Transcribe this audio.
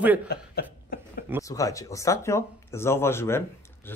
No. Słuchajcie, ostatnio zauważyłem, że